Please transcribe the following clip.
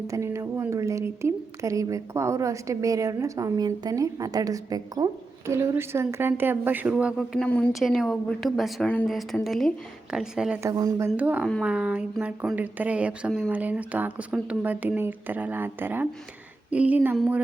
ಅಂತಲೇ ನಾವು ಒಂದು ಒಳ್ಳೆ ರೀತಿ ಕರಿಬೇಕು. ಅವರು ಅಷ್ಟೇ ಬೇರೆಯವ್ರನ್ನ ಸ್ವಾಮಿ ಅಂತಲೇ ಮಾತಾಡಿಸ್ಬೇಕು. ಕೆಲವರು ಸಂಕ್ರಾಂತಿ ಹಬ್ಬ ಶುರುವಾಗೋಕ್ಕಿಂತ ಮುಂಚೆಯೇ ಹೋಗ್ಬಿಟ್ಟು ಬಸವಣ್ಣನ ದೇವಸ್ಥಾನದಲ್ಲಿ ಕಳಸ ಎಲ್ಲ ತಗೊಂಡು ಬಂದು ಇದು ಮಾಡ್ಕೊಂಡಿರ್ತಾರೆ. ಅಯ್ಯಪ್ಪ ಸ್ವಾಮಿ ಮಾಲೆನ ಹಾಕಿಸ್ಕೊಂಡು ತುಂಬ ದಿನ ಇರ್ತಾರಲ್ಲ, ಆ ಥರ. ಇಲ್ಲಿ ನಮ್ಮೂರಲ್ಲಿ.